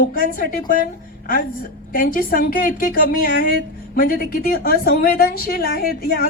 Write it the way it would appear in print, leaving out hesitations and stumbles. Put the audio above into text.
लोकांसाठी पण आज त्यांची संख्या इतकी कमी आहे, म्हणजे ते किती असंवेदनशील आहेत हे.